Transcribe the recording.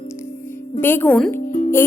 বেগুন এই।